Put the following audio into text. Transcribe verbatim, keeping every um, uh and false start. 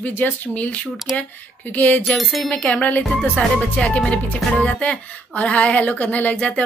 भी जस्ट मील शूट किया है, क्योंकि जब से भी मैं कैमरा लेती हूँ तो सारे बच्चे आके मेरे पीछे खड़े हो जाते हैं और हाय हेलो करने लग जाते हैं।